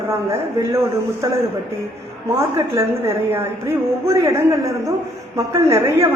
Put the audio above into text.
வர்றாங்க. வெள்ளோடு, முத்தழகுப்பட்டி, மார்க்கெட்லேருந்து நிறையா, இப்படி ஒவ்வொரு இடங்கள்ல இருந்தும் மக்கள் நிறைய.